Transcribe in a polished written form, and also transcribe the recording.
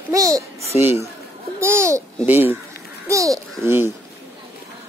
B. C. D. D. D. E.